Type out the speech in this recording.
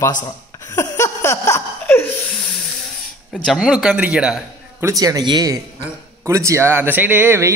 பாசம். ஜம்முன்னு உட்காந்துருக்கியடா. குளிச்சியா அன்னைக்கு? குளிச்சியா? அந்த சைடு வெயில்.